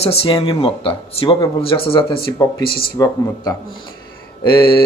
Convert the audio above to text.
CMV modda. Swap yapılacaksa zaten swap PC swap modda.